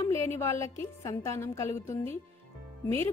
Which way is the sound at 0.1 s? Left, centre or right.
Centre.